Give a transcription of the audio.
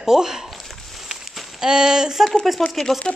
Zakupy z polskiego sklepu.